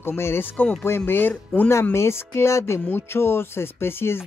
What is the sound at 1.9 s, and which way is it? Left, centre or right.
Speech, left.